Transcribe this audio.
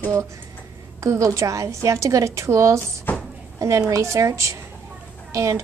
Google Drive. You have to go to Tools and then Research, and